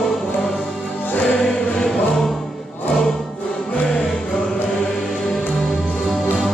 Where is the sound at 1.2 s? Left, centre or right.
Left.